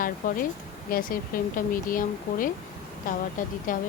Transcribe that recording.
তারপরে গ্যাসের ফ্লেমটা মিডিয়াম করে তাওয়াটা দিতে হবে।